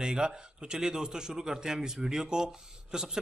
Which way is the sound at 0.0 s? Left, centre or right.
Centre.